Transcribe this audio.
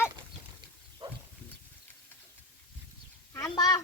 ถามบ่